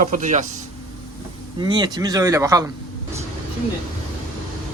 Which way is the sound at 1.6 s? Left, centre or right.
Centre.